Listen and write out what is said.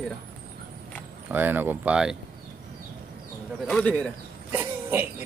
Bueno, compadre. Respetamos tijera.